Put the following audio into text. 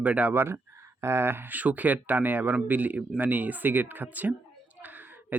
বেটা আবার সুখের টানে আবার মানে সিগারেট খাচ্ছে।